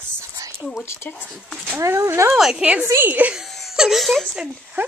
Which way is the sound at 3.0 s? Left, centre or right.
Right.